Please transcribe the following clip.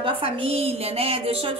A família, né? Deixou de